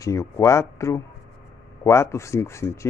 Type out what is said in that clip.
4, 5 centímetros.